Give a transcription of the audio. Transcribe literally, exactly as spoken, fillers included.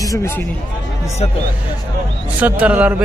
सौ बीस सत्तर सत्तर हजार रुपये।